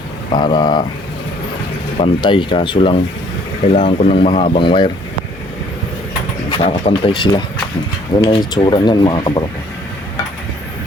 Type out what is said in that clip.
Para pantay, kaso lang kailangan ko ng mahabang wire para pantay sila. Yan ang itsura niyan, mga kabarko.